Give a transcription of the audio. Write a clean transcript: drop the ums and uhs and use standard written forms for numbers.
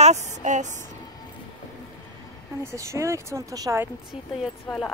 Lass es. Dann ist es schwierig zu unterscheiden. Zieht er jetzt, weil er